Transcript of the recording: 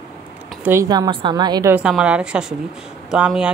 তো এই যে আমার ছানা, এটা হচ্ছে আমার আরেক শাশুড়ি। তো আমি।